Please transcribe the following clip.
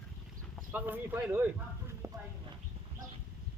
ปักแล้วมีไฟเลย